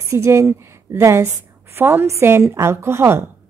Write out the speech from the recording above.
Oxygen, thus forms an alcohol.